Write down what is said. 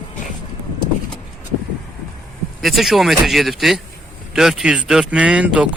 Neçə kilometr gedibdi? 404.900.